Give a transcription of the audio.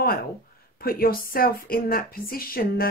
Put yourself in that position.